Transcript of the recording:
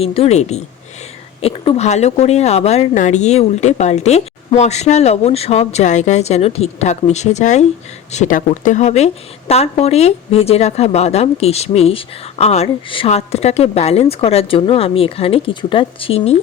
কিন্তু রেডি। একটু ভালো করে আবার নাড়িয়ে উল্টে পাল্টে মশলা লবণ সব জায়গায় যেন ঠিকঠাক মিশে যায় সেটা করতে হবে। তারপরে ভেজে রাখা বাদাম, কিশমিশ আর স্বাদটাকে ব্যালেন্স করার জন্য আমি এখানে কিছুটা চিনি।